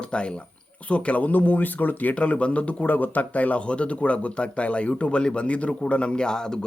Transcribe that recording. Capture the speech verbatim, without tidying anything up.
ಇಲ್ಲ. ಸೊ ಕೆಲವೊಂದು ಮೂವೀಸ್ಗಳು ಥಿಯೇಟ್ರಲ್ಲಿ ಬಂದದ್ದು ಕೂಡ ಗೊತ್ತಾಗ್ತಾ ಇಲ್ಲ, ಹೋದದ್ದು ಕೂಡ ಗೊತ್ತಾಗ್ತಾ ಇಲ್ಲ. ಯೂಟ್ಯೂಬಲ್ಲಿ ಬಂದಿದ್ದರೂ ಕೂಡ ನಮಗೆ ಅದು.